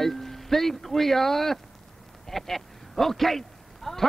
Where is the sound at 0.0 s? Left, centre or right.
Centre.